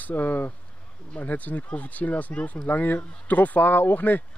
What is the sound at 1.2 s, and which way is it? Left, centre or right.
Speech, left.